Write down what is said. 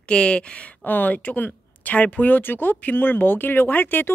조금 잘 보여주고 빗물 먹이려고 할 때도.